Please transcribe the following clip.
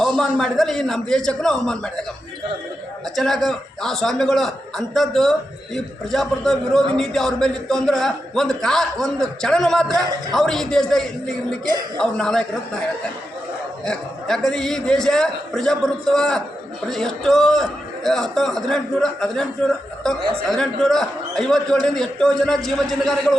ಅವಮಾನ ಮಾಡಿದಲ್ಲಿ ಈ ನಮ್ಮ ದೇಶಕ್ಕೂ ಅವಮಾನ ಮಾಡಿದಾಗ ಅಚಾನಕ್ ಆ ಸ್ವಾಮಿಗಳು ಅಂಥದ್ದು ಈ ಪ್ರಜಾಪ್ರಭುತ್ವ ವಿರೋಧಿ ನೀತಿ ಅವ್ರ ಮೇಲೆ ಇತ್ತು ಅಂದ್ರೆ ಒಂದು ಕ್ಷಣನೂ ಮಾತ್ರ ಅವರು ಈ ದೇಶದಾಗ ಇಲ್ಲಿ ಇರಲಿಕ್ಕೆ ಅವ್ರು ನಾಲಾಯಕರು ಅಂತ ನಾ ಹೇಳ್ತೇನೆ. ಯಾಕಂದರೆ ಈ ದೇಶ ಪ್ರಜಾಪ್ರಭುತ್ವ ಎಷ್ಟೋ 1857ರಿಂದ ಎಷ್ಟೋ ಜನ ಜೀವ ಜಿನಗಾನಗಳು.